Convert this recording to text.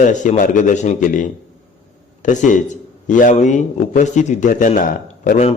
असे मार्गदर्शन केले. तसेच यावेळी उपस्थित विद्यार्थ्यांना प्रमाण.